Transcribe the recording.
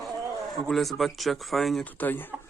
W ogóle zobaczcie, jak fajnie tutaj.